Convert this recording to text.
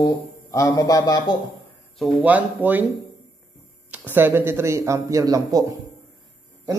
Mababa po. So 1.73 ampere lang po. And